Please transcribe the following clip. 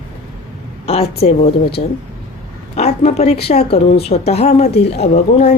आजचे बोधवचन: आत्मपरीक्षा करून स्वतःमधील अवगुणांची.